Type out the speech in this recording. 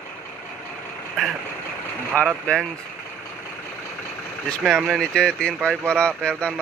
Bharat Benz, जिसमें हमने नीचे 3 पाइप वाला पैरदान।